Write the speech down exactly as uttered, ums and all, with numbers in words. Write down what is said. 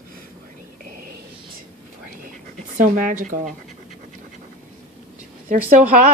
forty-eight, forty-eight. It's so magical. They're so high.